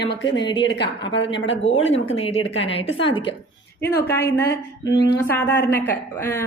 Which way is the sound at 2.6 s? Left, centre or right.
Left.